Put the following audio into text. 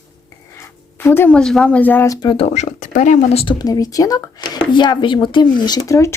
Будемо з вами зараз продовжувати. Беремо наступний відтінок. Я візьму темніший трошечки.